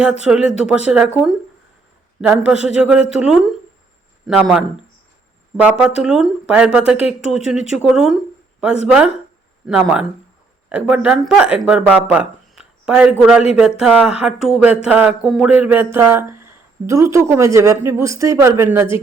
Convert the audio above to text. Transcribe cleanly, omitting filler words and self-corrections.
হাত শরীরের দুপাশে রাখুন, ডান পা সোজা করে তুলুন, নামান। বা পা তুলুন, পায়ের পাতাকে একটু উঁচু নিচু করুন, পাঁচবার নামান। একবার ডান পা, একবার বা পা। পায়ের গোড়ালি ব্যথা, হাঁটু ব্যথা, কোমরের ব্যথা দ্রুত কমে যাবে, আপনি বুঝতেই পারবেন না যে।